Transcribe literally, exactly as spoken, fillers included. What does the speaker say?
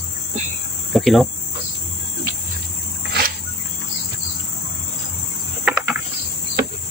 Two kilo.